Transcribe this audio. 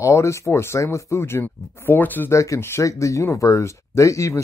All this force, same with Fujin, forces that can shake the universe. They even